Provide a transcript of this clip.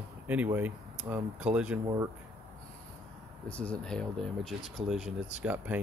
Anyway, collision work. This isn't hail damage, it's collision. It's got paint.